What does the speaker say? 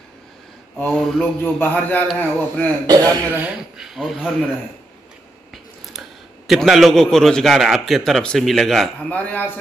और लोग जो बाहर जा रहे हैं वो अपने बिहार में रहे और घर में रहे। कितना लोगों को रोजगार आपके तरफ से मिलेगा? हमारे यहाँ से।